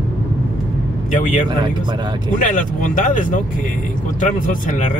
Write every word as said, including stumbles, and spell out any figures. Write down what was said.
Ya oyeron, amigos. Para que- para que- Una de las bondades, ¿no?, que encontramos nosotros en la red.